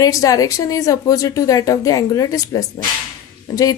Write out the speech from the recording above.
Its direction is opposite to that of the angular displacement. म्हणजे.